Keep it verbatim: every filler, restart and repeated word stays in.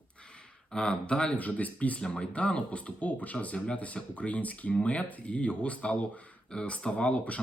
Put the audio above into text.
А далі, вже десь після Майдану, поступово почав з'являтися український мед, і його стало, ставало.